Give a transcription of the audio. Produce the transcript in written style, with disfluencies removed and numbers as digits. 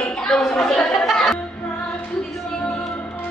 Di sini.